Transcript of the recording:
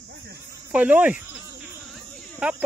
Foi longe? Rapaz.